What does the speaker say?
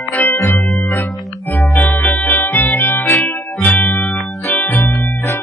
(no speech)